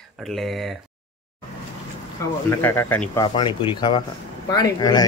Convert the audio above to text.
એટલે નકા કાકાની પાણીપુરી ખાવા. પાણીપુરી.